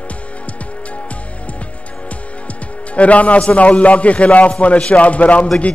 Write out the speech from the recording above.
राना सनाउल्लाह के खिलाफ मनशियात बरामदगी।